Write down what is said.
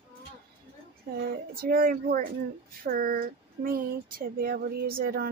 So it's really important for me to be able to use it on